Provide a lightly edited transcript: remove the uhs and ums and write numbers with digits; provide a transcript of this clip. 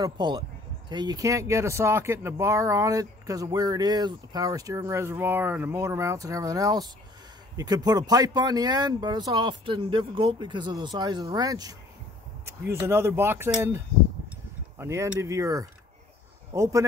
To pull it. Okay, you can't get a socket and a bar on it because of where it is with the power steering reservoir and the motor mounts and everything else. You could put a pipe on the end, but it's often difficult because of the size of the wrench. Use another box end on the end of your open